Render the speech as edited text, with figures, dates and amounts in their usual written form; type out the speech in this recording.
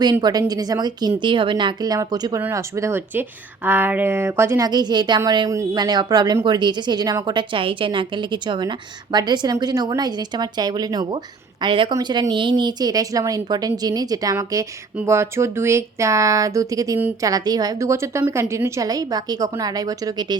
Important জিনিস, আমাকে কিনতেই হবে, না কিনলে আমার প্রচুর পরিমাণে অসুবিধা হচ্ছে। আর কদিন আগেই সেইটা আমার মানে প্রবলেম করে দিয়েছে, সেই জন্য আমাকে ওটা চাই চাই, না কিনলে কিছু হবে না। বার্থডে সেরকম কিছু নেবো না, এই জিনিসটা আমার চাই বলে নেবো। আর এরকম আমি সেটা নিয়েই নিয়েছি। এটাই ছিল আমার ইম্পর্ট্যান্ট জিনিস, যেটা আমাকে বছর দুয়েক, 2 থেকে 3 চালাতেই হয়। 2 বছর তো আমি কন্টিনিউ চালাই, বাকি কখনো 2.5 বছরও কেটে।